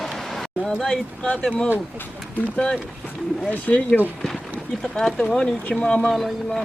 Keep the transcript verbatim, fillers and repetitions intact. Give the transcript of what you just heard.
Nada îtiqatê mo. İta şey yok. İtiqatê on iki mamano imam.